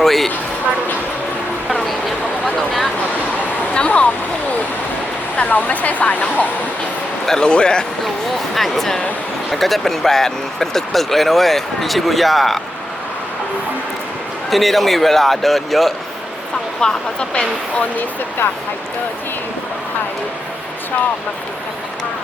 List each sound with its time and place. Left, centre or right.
0.0 s a sound: centre
2.4 s a sound: centre
3.8 s stream: left
5.5 s speech: left
7.3 s speech: left
8.5 s speech: centre
14.5 s speech: centre
16.8 s speech: left